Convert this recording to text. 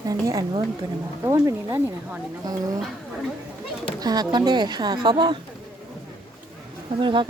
นั่นนี่อันวนไปนะบ่ ก็วนไปนี่แล้วนี่นะ หอนี่นะ เออ ถ่าก่อนเด้ ถ่าเขาบ่ เขาบ่ได้เขา